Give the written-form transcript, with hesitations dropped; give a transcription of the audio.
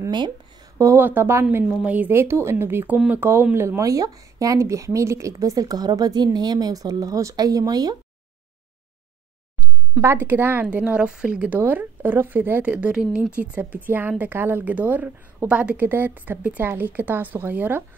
الحمام. وهو طبعا من مميزاته انه بيكون مقاوم للمية، يعني بيحميلك اكباس الكهرباء دي ان هي ما يوصلهاش اي مية. بعد كده عندنا رف الجدار. الرف ده تقدري ان انتي تثبتيه عندك على الجدار، وبعد كده تثبتي عليه قطع صغيرة.